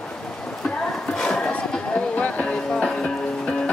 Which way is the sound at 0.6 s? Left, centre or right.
Centre.